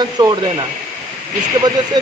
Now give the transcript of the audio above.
छोड़ देना, जिसके वजह से।